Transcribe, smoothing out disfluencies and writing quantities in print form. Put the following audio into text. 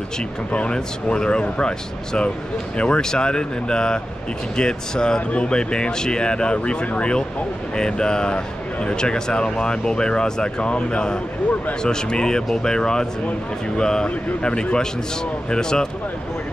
Cheap components or they're overpriced. So, you know, we're excited, and you can get the Bullbay Banshee at Reef and Reel, and you know, check us out online, bullbayrods.com, social media, Bullbay Rods, and if you have any questions, hit us up.